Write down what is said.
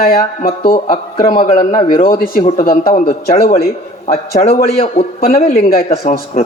ಮತ್ತು ಅಕ್ರಮಗಳನ್ನು ವಿರೋಧಿಸಿ ಹುಟ್ಟದಂಥ ಒಂದು ಚಳುವಳಿ. ಆ ಚಳುವಳಿಯ ಉತ್ಪನ್ನವೇ ಲಿಂಗಾಯತ ಸಂಸ್ಕೃತಿ.